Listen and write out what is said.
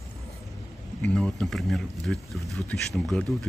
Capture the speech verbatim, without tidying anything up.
Ну вот, например, в двухтысячном году, в